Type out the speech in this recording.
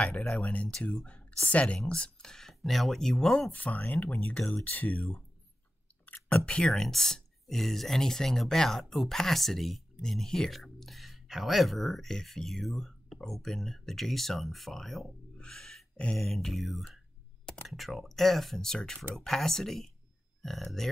I went into settings. Now what you won't find when you go to appearance is anything about opacity in here. However, if you open the JSON file and you Control F and search for opacity, there.